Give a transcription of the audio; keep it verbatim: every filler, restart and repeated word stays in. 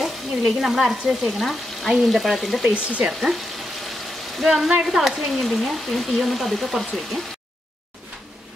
ഇതിലേക്ക് നമ്മൾ അരച്ച് വെച്ചേക്കണ ആ ഈന്തപ്പഴത്തിന്റെ പേസ്റ്റ് ചേർക്കാം. ഇത് നന്നായിട്ട് തിളച്ച് കഴിഞ്ഞിട്ടുണ്ടെങ്കിൽ പിന്നെ തീ ഒന്ന് പതുക്കെ കുറച്ച് വയ്ക്കാം.